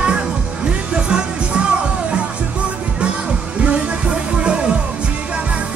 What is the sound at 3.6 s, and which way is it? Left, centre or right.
Music, right.